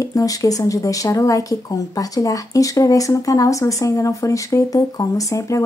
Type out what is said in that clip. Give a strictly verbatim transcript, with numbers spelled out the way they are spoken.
Não esqueçam de deixar o like, compartilhar, inscrever-se no canal se você ainda não for inscrito e, como sempre,